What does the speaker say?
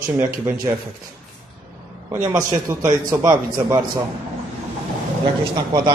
Zobaczymy, jaki będzie efekt. Bo nie ma się tutaj co bawić za bardzo. Jakieś nakładanie.